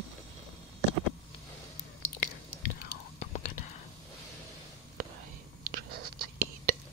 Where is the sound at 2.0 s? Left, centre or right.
Left.